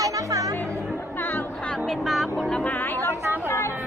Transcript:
นะคะ บาวค่ะ เป็นบาร์ผลไม้ลองชิมได้